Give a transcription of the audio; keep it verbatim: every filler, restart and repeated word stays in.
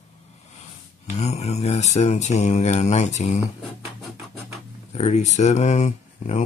No, we don't got a seventeen. We got a nineteen. thirty-seven. Nope.